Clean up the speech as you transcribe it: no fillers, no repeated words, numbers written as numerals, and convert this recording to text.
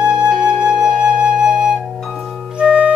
(no speech)